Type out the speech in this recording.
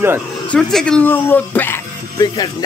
None. So we're taking a little look back because